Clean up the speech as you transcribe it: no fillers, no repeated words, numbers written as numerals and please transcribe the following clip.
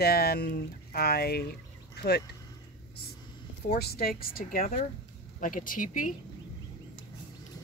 Then I put 4 stakes together like a teepee.